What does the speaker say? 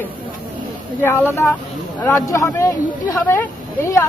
যে আলাদা রাজ্য হবে, ইউটি হবে, এই।